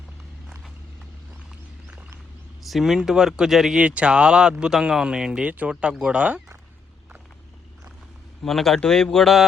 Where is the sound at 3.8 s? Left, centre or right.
Right.